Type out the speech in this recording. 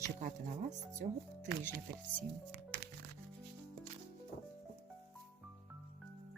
Чекати на вас цього тижня, тельці?